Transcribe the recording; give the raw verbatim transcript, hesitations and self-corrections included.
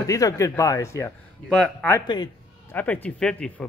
These are good buys, yeah. But I paid I paid two fifty for.